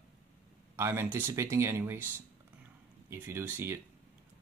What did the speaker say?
I'm anticipating it anyways, if you do see it.